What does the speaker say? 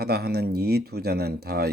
하다 하는 이 두 자는 다.